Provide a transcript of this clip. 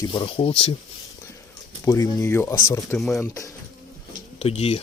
Барахолці. Порівнюю асортимент. Тоді.